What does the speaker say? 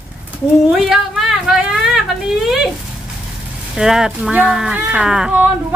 โอ้ยเยอะมากเลยอะปลี เลิศมากค่ะ ทุกคนดู